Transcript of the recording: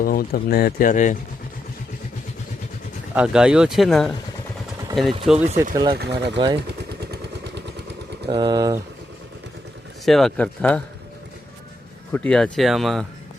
હું તમને અત્યારે આ ગાયો છે ને, એની 24 કલાક મારા ભાઈ સેવા કરતા. ખૂટિયા છે આમાં.